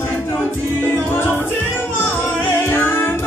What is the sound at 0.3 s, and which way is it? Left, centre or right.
Music, left.